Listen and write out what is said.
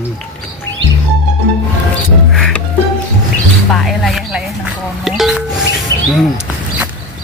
Pake layah-layah nang kono.